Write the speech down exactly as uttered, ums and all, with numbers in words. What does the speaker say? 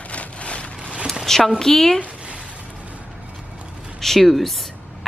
Chunky shoes.